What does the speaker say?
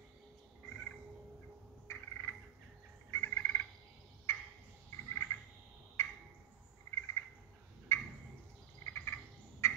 (no speech)